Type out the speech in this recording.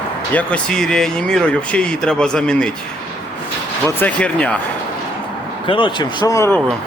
Якось її реанімірувати, взагалі її треба замінити. Бо це херня. Коротше, що ми робимо?